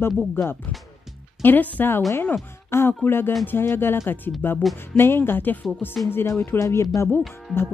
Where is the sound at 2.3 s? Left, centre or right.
Left.